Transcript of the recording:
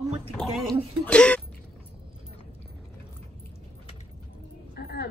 I'm with the gang.